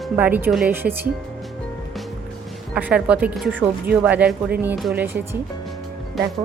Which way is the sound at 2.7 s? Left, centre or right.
Centre.